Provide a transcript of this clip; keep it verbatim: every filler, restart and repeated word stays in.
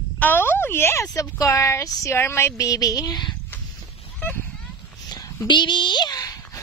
Oh, yes, of course. You are my baby. Baby?